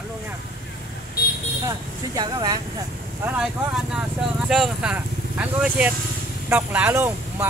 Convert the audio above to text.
Luôn nha. Xin chào các bạn. Ở đây có anh Sơn, anh có cái xe độc lạ luôn mà.